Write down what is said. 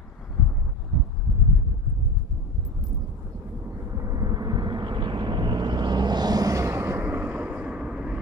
(no speech)